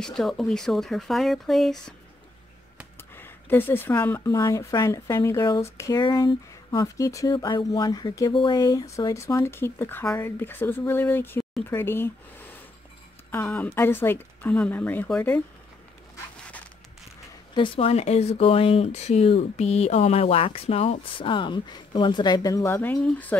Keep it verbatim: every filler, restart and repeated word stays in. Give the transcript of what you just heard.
Still, we sold her fireplace. This is from my friend Femi Girls Karen off YouTube. I won her giveaway, so I just wanted to keep the card because it was really, really cute and pretty. Um, I just like, I'm a memory hoarder. This one is going to be all my wax melts, um, the ones that I've been loving. So